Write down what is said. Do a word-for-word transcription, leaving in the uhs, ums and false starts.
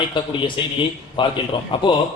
கூடிய செய்தியை பார்க்கின்றோம். அப்போ.